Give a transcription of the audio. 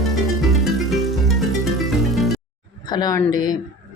Hello అండి.